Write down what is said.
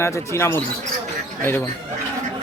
আছে চীনা মুরগি, এই দেখুন।